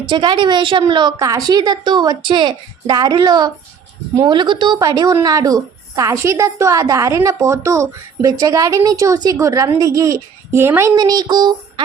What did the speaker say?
బిచ్చగాడి వేషంలో కాశీదత్తు వచ్చే దారిలో మూలుగుతూ పడి ఉన్నాడు. కాశీదత్తు ఆ దారిన పోతూ బిచ్చగాడిని చూసి గుర్రం దిగి, ఏమైంది నీకు?